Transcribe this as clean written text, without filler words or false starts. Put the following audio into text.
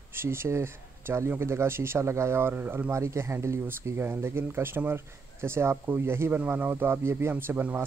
शीशे जालियों की जगह शीशा लगाया और अलमारी के हैंडल यूज़ किए गए हैं। लेकिन कस्टमर जैसे आपको यही बनवाना हो तो आप ये भी हमसे बनवा।